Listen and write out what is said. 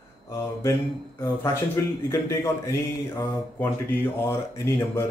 When fractions will, you can take on any quantity or any number.